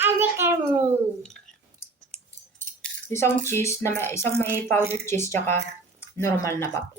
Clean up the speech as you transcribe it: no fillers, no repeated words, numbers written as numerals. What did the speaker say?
Isang cheese na may, isang may powdered cheese tsaka normal na popcorn.